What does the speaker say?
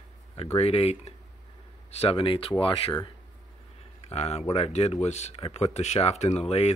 A grade 8 7/8 washer. What I did was I put the shaft in the lathe.